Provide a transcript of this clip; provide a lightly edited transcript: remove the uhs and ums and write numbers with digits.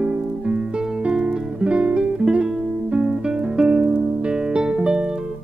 (no speech)